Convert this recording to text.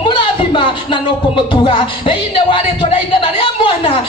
Mũrathima na no kũmũtuga thĩinĩ wa rĩtwa rĩa Ithe na rĩa Mwana.